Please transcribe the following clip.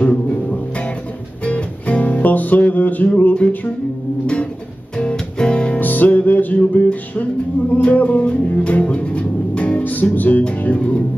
True. I'll say that you'll be true. Say that you'll be true, never leave me blue. Susie Q.